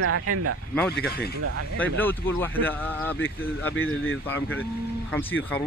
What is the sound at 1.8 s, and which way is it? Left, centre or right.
Speech, centre.